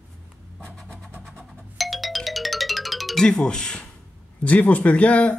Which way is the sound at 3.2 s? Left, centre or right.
Centre.